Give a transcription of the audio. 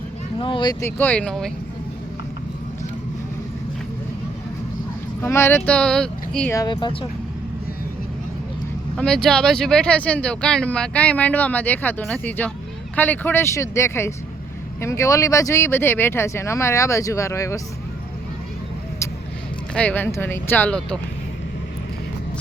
ન હોય તે કોઈ ન હોય. અમારે તો ઈ આવે પાછો. અમે જો આ બાજુ બેઠા છે ને તો કાંડમાં કાંઈ માંડવામાં દેખાતું નથી. જો ખાલી ખુડેશ્યું જ દેખાય છે. એમ કે ઓલી બાજુ એ બધે બેઠા છે ને અમારે આ બાજુ વારો આવ્યો છે. કાંઈ વાંધો નહીં, ચાલો તો.